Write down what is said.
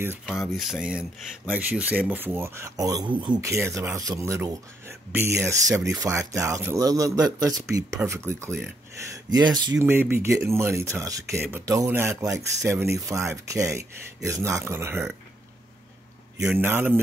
Is probably saying, like she was saying before, oh, who cares about some little BS 75,000? Let's be perfectly clear. Yes, you may be getting money, Tasha K, but don't act like 75K is not going to hurt. You're not a